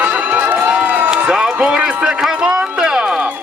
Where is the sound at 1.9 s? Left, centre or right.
Centre.